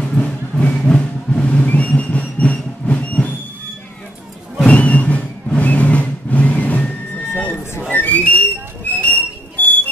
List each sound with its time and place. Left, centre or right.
0.0 s vehicle: left
1.7 s music: left
4.6 s music: left
5.6 s vehicle: left
7.9 s whistle: left